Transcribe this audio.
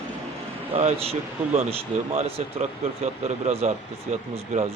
Gayet şık, kullanışlı. Maalesef traktör fiyatları biraz arttı. Fiyatımız biraz